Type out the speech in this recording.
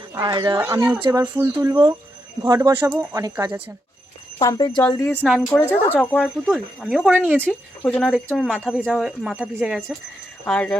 আর আমি হচ্ছে এবার ফুল তুলবো, ঘট বসাবো, অনেক কাজ আছে। পাম্পের জল দিয়ে স্নান করেছে তো চকো আর পুতুল, আমিও করে নিয়েছি, ওই জন্য দেখছো আমার মাথা ভিজে গেছে। আর